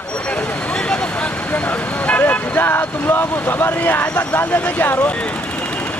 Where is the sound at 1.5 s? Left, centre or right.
Left.